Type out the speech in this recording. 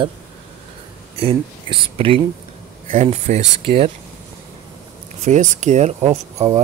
In spring and face care of our.